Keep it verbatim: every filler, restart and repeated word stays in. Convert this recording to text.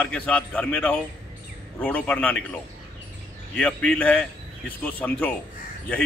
के साथ घर में रहो, रोडों पर ना निकलो। ये अपील है, इसको समझो। यही।